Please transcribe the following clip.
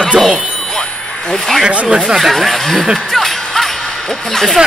Don't. Actually, it's not that bad. It's not.